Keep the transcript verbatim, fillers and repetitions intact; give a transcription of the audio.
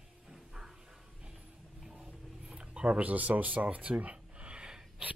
Carpets are so soft too.